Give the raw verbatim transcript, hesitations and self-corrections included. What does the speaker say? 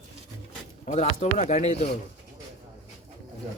আমাদের আসতে হবে না, গাড়ি নিয়ে যেতে হবে।